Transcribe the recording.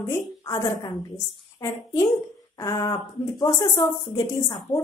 The other countries. And in the process of getting support.